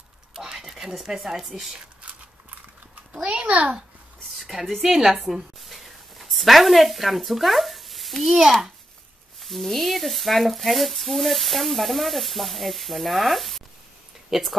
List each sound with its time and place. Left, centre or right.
0.3 s a sound: centre
3.1 s a child's voice: right
4.5 s a woman's voice: centre
5.3 s a sound: centre
6.3 s speech: centre
9.4 s speech: centre